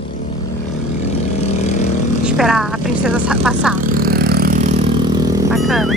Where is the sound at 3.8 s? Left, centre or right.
Right; by 5.4 s centre.